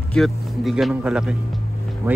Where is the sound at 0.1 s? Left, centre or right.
Centre.